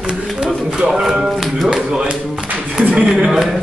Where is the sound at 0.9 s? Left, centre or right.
Centre.